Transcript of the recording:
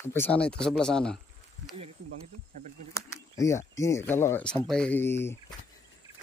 Sampai sana itu sebelah sana. Itu yang tumbang itu sampai itu. Iya, ini kalau sampai.